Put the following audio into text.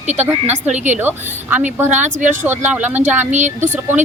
तिथं घटनास्थळी गेलो. आम्ही बराच वेळ शोध लावला, म्हणजे आम्ही दुसरं कोणी.